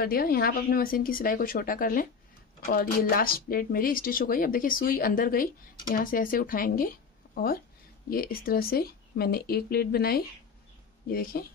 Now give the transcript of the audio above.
कर दिया। यहाँ आप अपनी मशीन की सिलाई को छोटा कर लें और ये लास्ट प्लेट मेरी स्टिच हो गई। अब देखिए सुई अंदर गई, यहाँ से ऐसे उठाएंगे और ये इस तरह से मैंने एक प्लेट बनाई, ये देखें।